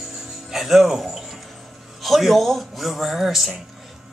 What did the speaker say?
Hello. Hi, y'all. We're rehearsing.